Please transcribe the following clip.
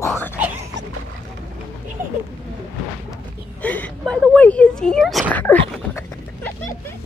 By the way, his ears curl.